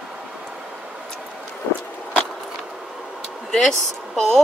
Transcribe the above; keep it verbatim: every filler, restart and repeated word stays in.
This bowl.